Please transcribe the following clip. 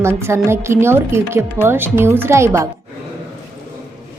Sannakinur, UK First News, Raibag.